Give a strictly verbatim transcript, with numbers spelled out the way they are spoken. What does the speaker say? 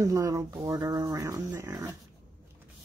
Little border around there.